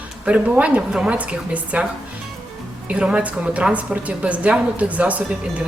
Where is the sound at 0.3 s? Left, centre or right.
Centre.